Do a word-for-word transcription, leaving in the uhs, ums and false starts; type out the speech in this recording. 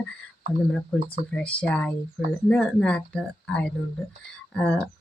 അപ്പം നമ്മൾ കുളിച്ച് ഫ്രഷായി ഫുൾ ഇന്ന് നേരത്തെ ആയതുകൊണ്ട്.